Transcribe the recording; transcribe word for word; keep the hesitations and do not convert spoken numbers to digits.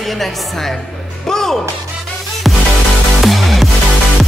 See you next time. Boom!